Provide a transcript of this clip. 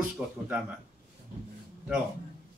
Uskotko tämän? Joo.